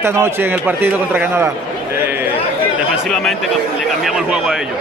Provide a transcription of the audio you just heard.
Esta noche en el partido contra Canadá. Defensivamente le cambiamos el juego a ellos.